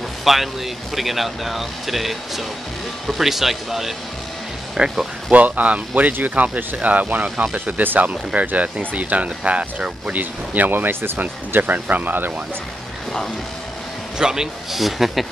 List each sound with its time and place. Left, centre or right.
0.2 s speech: centre
4.8 s speech: centre
5.3 s speech: right
10.1 s speech: right
11.1 s speech: right
14.1 s speech: centre
14.8 s speech: centre